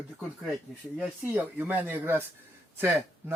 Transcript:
Конкретніше, я сіяв, і в мене якраз це на.